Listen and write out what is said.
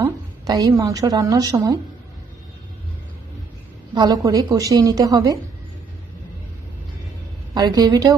তাই মাংস রান্নার সময় ভালো করে কষিয়ে নিতে হবে। আর গ্রেভিটাও।